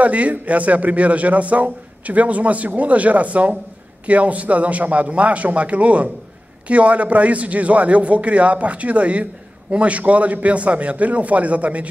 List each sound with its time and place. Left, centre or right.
0.0 s a man's voice: right